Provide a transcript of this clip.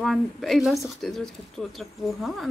طبعا بأي لاصق تقدروا تحطوه تركبوها.